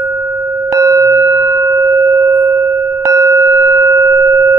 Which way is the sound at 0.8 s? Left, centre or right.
Right.